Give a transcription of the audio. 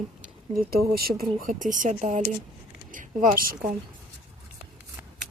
Для того, щоб рухатися далі. Важко.